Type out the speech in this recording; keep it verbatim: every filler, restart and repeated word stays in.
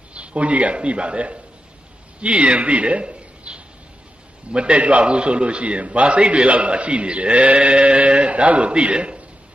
ဘုန်းကြီးကသိပါတယ်။ကြည့်ရင်သိတယ်။မတက်ကြွဘူးဆိုလို့ရှိရင်ဘာစိတ်တွေလောက်သာရှိနေတယ်ဒါကိုသိတယ်။